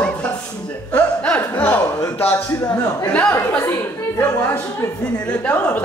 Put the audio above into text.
Tá assim, já. Não, tipo, não, tá tirando. Não, tipo assim. Eu acho que o Vini, ele é Então, eu vou